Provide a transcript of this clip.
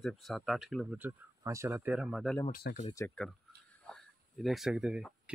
7-8 kilometre. माशाल्लाह 13 model है motorcycle, check करो, ये देख सकते हो।